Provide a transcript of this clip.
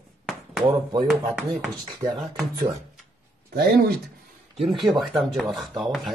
3 буюу гадны хүчдэлтэйгээ тэнцүү байна. За, энэ үед ерөнхий багтаамжийг олохдоо бол.